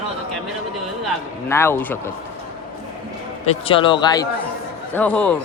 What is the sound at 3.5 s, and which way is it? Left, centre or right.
Speech, centre.